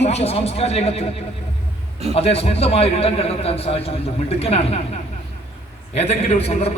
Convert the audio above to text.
സാമൂഹ്യ സാംസ്കാരിക രംഗത്ത് അതേ സ്വന്തമായ ഇടം കണ്ടെത്താൻ സാധിച്ചിട്ടുണ്ട്. മിടുക്കനാണ്. ഏതെങ്കിലും ഒരു സന്ദർഭത്തിൽ.